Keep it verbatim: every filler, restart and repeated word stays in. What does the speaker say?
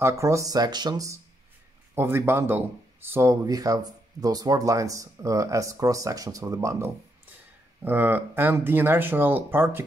Are cross sections of the bundle. So we have those word lines uh, as cross sections of the bundle. Uh, and the inertial particle.